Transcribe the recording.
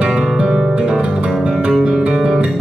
(no speech)